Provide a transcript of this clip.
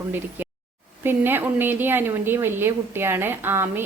കൊണ്ടിരിക്കുക. പിന്നെ ഉണ്ണീന്റെയും അനുവിന്റെയും വലിയ കുട്ടിയാണ് ആമി.